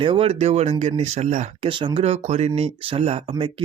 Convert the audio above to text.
લેવડ દેવડ અંગેની સલાહ કે સંગ્રહખોરીની સલાહ અમે.